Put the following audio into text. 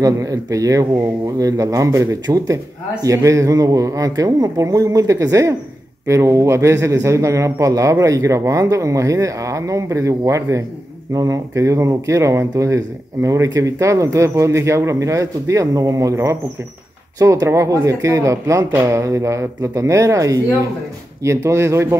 El pellejo, el alambre de chute. Ah, sí. Y a veces uno, aunque uno por muy humilde que sea, pero a veces le sale una gran palabra y grabando, imagínese, ah, no, hombre, Dios guarde. No, no, que Dios no lo quiera, ¿va? Entonces, mejor hay que evitarlo. Entonces, pues le dije a Aura, mira, estos días no vamos a grabar porque solo trabajo de aquí de la planta, de la platanera, y, sí, hombre. Y entonces hoy vamos.